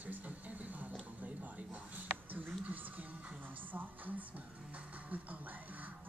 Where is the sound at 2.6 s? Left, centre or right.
Right.